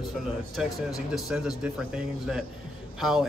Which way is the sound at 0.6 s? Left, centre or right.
Centre.